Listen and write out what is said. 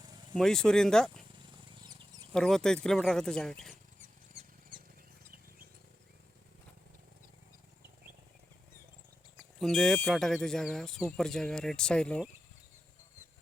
ಮೈಸೂರಿಂದ 65 ಕಿಲೋಮೀಟ್ರ್ ಆಗುತ್ತೆ ಜಾಗಕ್ಕೆ. ಒಂದೇ ಪ್ಲಾಟ್ ಆಗೈತೆ ಜಾಗ, ಸೂಪರ್ ಜಾಗ, ರೆಡ್ ಸಾಯಿಲು.